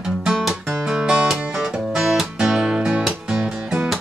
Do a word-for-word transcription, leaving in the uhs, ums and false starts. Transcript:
(no speech)